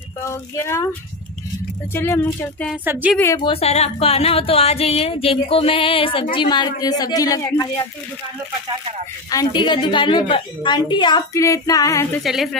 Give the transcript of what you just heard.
हो गया। तो चलिए हम लोग चलते हैं। सब्जी भी है बहुत सारा, आपको आना हो तो आ जाइए। जेमको में है सब्जी मार्केट, सब्जी लग आंटी का दुकान में, आंटी आपके लिए इतना आया है। तो चलिए।